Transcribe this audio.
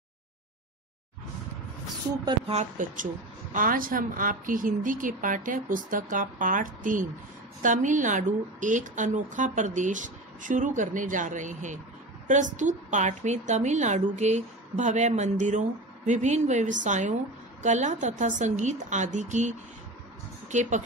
सुप्रभात बच्चों, आज हम आपकी हिंदी के पाठ्य पुस्तक का पाठ 3 तमिलनाडु एक अनोखा प्रदेश शुरू करने जा रहे हैं। प्रस्तुत पाठ में तमिलनाडु के भव्य मंदिरों, विभिन्न व्यवसायों, कला तथा संगीत आदि के।